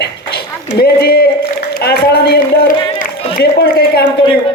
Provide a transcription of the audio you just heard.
મેં જે આ શાળાની અંદર જે પણ કંઈ કામ કર્યું.